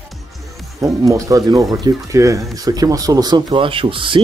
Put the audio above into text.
Vamos mostrar de novo aqui, porque isso aqui é uma solução que eu acho simples.